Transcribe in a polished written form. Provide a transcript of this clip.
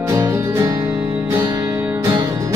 I will.